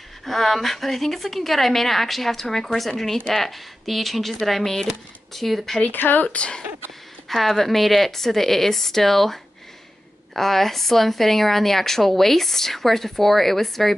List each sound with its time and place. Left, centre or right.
0.2 s a woman's voice: centre
5.9 s speech: left
6.2 s speech: left
7.2 s a woman's voice: centre